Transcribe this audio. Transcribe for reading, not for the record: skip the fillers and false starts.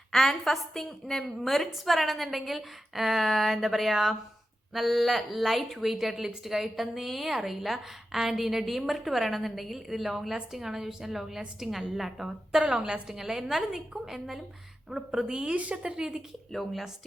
And first thing, merits പറയണമെന്നുണ്ടെങ്കിൽ എന്താ പറയുക, നല്ല ലൈറ്റ് വെയിറ്റ് ആയിട്ട് ലിപ്സ്റ്റിക് ആയിട്ടെന്നേ അറിയില്ല. ആൻഡ് ഇതിന്റെ ഡീമെറിറ്റ് പറയണമെന്നുണ്ടെങ്കിൽ ഇത് ലോങ് ലാസ്റ്റിംഗ് ആണോ ചോദിച്ചാൽ ലോങ് ലാസ്റ്റിംഗ് അല്ല കേട്ടോ, അത്ര ലോങ് ലാസ്റ്റിംഗ് അല്ല. എന്നാലും നിൽക്കും, എന്നാലും നമ്മൾ പ്രതീക്ഷിച്ച രീതിക്ക് ലോങ് ലാസ്റ്റിംഗ്.